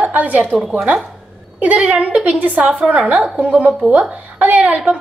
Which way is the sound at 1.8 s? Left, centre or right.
Right.